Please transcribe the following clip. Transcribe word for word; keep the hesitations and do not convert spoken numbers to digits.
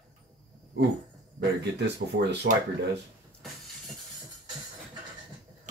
Ooh, better get this before the swiper does.